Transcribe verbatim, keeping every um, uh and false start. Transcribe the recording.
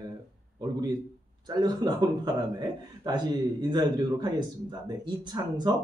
얼굴이 잘려서 나오는 바람에 다시 인사를 드리도록 하겠습니다. 네, 이창섭.